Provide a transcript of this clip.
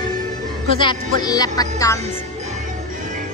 Because I have to put leprechauns.